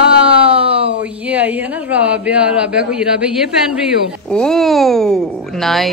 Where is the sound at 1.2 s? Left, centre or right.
Centre.